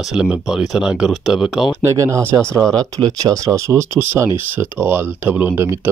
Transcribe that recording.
ስለመባሉ የተናገሩት ጠበቃው ነገ ነሐሴ 14 2013 ውሳኔ ይሰጠዋል ተብሎ እንደሚጠበቅ።